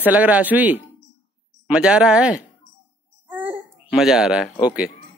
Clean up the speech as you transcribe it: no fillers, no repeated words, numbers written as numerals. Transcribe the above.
ऐसा लग रहा है आशवी? मजा आ रहा है? मजा आ रहा है, ओके।